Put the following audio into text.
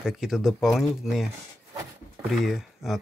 Какие-то дополнительные при